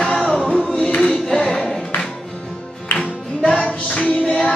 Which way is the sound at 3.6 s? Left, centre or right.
Left.